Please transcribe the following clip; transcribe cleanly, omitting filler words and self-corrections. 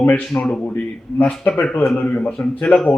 ഫോർമേഷനോടുകൂടി നഷ്ടപ്പെട്ടു എന്നൊരു വിമർശനം ചില.